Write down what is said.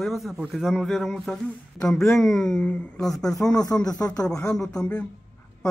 Gracias porque ya nos dieron mucha ayuda. También las personas han de estar trabajando también.